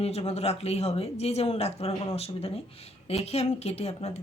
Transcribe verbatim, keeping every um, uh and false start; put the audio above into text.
মিনিটের মতো রাখলেই হবে, যে যেমন রাখতে পারেন কোনো অসুবিধা নেই। রেখে আমি কেটে আপনাদের।